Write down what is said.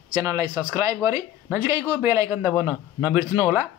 च्यानललाई सब्स्क्राइब गरी नजिकैको बेल आइकन दबाउन नबिर्सनुहोला।